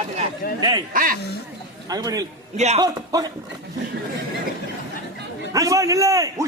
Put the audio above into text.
டேய், அங்க போய் நில்லு. இங்கயா? அங்க போய் நில்லு.